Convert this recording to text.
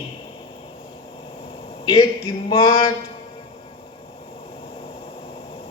એ કિંમત.